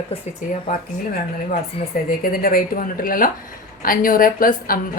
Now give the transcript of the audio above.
Stitch ചെയ്യുക. ആർക്കെങ്കിലും വേണമെന്നുണ്ടെങ്കിൽ വാട്സപ്പ് മെസ്സേജ് അയക്കുക. ഇതിന്റെ റേറ്റ് വന്നിട്ടില്ലല്ലോ 500 പ്ലസ്.